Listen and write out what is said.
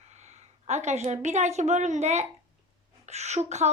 Arkadaşlar, bir dahaki bölümde şu.